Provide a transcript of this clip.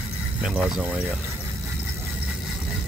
Menorzão aí, ó.